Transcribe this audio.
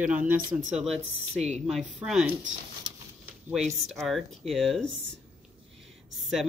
It on this one, so let's see. My front waist arc is 7.